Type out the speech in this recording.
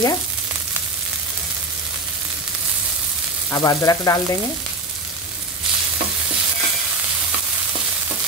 अब अदरक डाल देंगे।